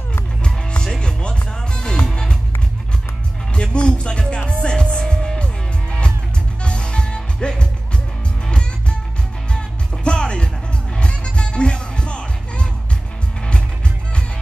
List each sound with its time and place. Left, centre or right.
0.9 s music: centre
3.7 s music: left
10.0 s music: left